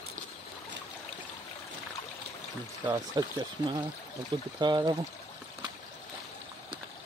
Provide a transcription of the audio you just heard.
इसका सा चश्मा आपको दिखा रहा हूँ।